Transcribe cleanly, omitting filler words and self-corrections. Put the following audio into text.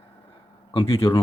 Комп'ютерного.